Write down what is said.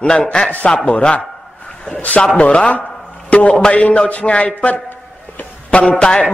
និងអសប្បុរស។ សប្បុរសទោះបីនៅឆ្ងាយពិត ប៉ុន្តែ